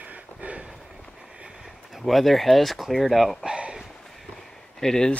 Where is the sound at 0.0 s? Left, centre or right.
Right.